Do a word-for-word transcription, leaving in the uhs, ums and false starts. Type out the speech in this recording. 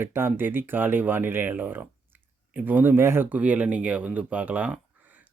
எட்டாம் தேதி காலை வானிலை நிலவரம். இப்போ வந்து மேக குவியலை நீங்கள் வந்து பார்க்கலாம்.